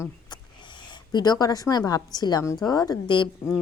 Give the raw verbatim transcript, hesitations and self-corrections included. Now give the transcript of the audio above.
Video করার সময় ভাবছিলাম ধর দেব।